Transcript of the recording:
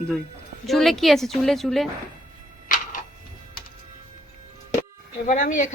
দই। চুলে কি আছে? চুলে চুলে। এবার আমি।